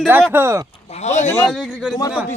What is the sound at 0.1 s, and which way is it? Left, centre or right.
Speech, right.